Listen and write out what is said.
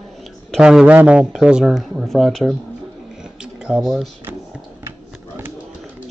Tony Romo, Pilsner Refractor, Cowboys.